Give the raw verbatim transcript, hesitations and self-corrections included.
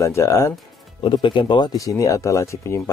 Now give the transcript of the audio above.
Belanjaan. Untuk bagian bawah di sini ada laci penyimpanan.